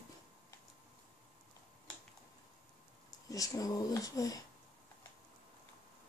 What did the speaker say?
I'm just gonna roll this way.